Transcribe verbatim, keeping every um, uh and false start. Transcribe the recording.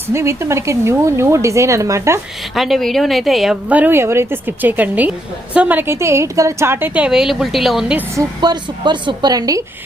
With మనకి new new design అనమాట. And వీడియోని అయితే ఎవ్వరు ఎవరైతే స్కిప్ చేయకండి. సో మనకైతే eight colour chart అయితే అవైలబిలిటీలో ఉంది. Super super super అండి.